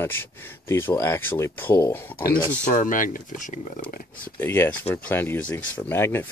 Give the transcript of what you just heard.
Much these will actually pull on And this is for our magnet fishing, by the way. Yes, we plan to use these for magnet.